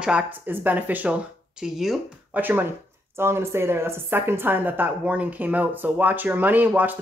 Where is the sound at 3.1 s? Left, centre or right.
Right.